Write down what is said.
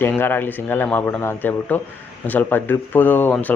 ಹೆಂಗಾರಾಗಲಿ ಸಿಂಗಲ್ಲೇ ಮಾಡಿಬಿಡೋಣ ಅಂತೇಳ್ಬಿಟ್ಟು ಒಂದು ಸ್ವಲ್ಪ ಡ್ರಿಪ್ಪುದು ಒಂದು ಸ್ವಲ್ಪ.